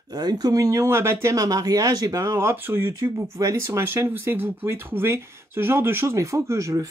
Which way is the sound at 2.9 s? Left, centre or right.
Right.